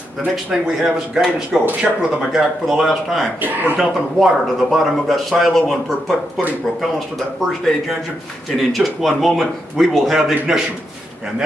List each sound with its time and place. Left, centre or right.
0.5 s speech: centre
3.3 s speech: right
3.8 s speech: centre